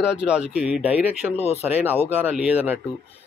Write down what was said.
రాజుకి డైరెక్షన్లో సరైన అవగాహన లేదన్నట్టు.